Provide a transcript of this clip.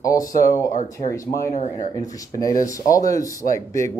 Also, our teres minor and our infraspinatus, all those like big